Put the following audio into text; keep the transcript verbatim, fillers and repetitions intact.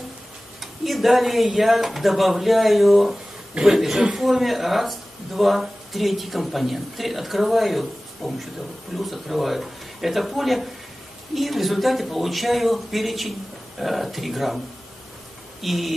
И далее я добавляю в этой же форме раз, два, третий компонент. Три, открываю с помощью этого плюс, открываю это поле и в результате получаю перечень э, триграмм. И